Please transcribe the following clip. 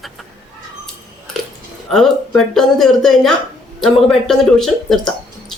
അത് പെട്ടെന്ന് തീർത്ത് കഴിഞ്ഞാൽ നമുക്ക് പെട്ടെന്ന് ട്യൂഷൻ നിർത്താം.